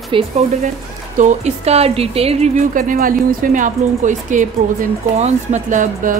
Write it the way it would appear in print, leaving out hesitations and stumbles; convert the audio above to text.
Face powder है, तो इसका डिटेल रिव्यू करने वाली हूँ। इसमें मैं आप लोगों को इसके pros and cons, मतलब।